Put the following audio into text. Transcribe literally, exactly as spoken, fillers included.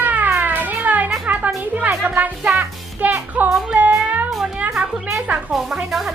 นี่เลยนะคะ ตอนนี้พี่ใหม่กำลังจะแกะของแล้ววันนี้นะคะ คุณแม่สั่งของมาให้น้อง